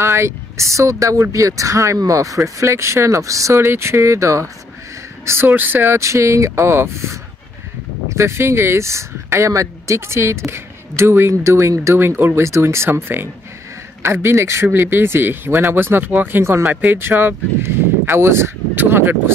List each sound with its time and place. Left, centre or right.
0.0 s speech: right
5.9 s speech: right